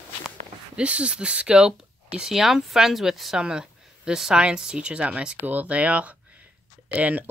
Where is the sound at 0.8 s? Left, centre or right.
Centre.